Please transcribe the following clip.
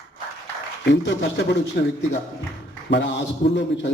ఎంతో కష్టపడి వచ్చిన వ్యక్తిగా మరి ఆ స్కూల్లో మీ చదువు.